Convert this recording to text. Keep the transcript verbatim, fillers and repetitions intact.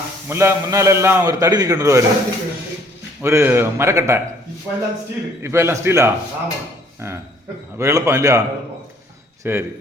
முல்லா முன்னாலெல்லாம் ஒரு தடி தூக்கிட்டு வருவார், ஒரு மரக்கட்டை. இப்போ எல்லாம் ஸ்டீல். இப்போ எல்லாம் ஸ்டீலா? ஆமாம். ஆ, அப்போ எളുப்பம் இல்லையா? சரி.